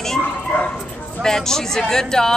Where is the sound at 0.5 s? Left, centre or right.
Left.